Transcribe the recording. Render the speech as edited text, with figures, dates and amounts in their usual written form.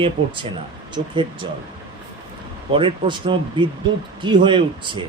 পড়ছে না, চোখের জল। পরের প্রশ্ন, বিদ্যুৎ কি হয়ে উঠছে?